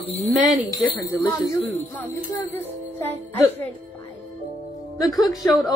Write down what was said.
Many different delicious foods. Mom, you could have just said I said bye. The cook showed